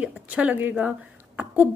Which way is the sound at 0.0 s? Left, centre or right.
Centre.